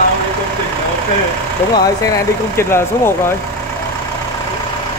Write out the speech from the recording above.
Đúng rồi, xe này đi công trình là số 1 rồi.